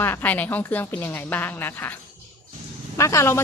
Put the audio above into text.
ว่าภายในห้องเครื่องเป็นยังไงบ้างนะคะ มาค่ะเรามา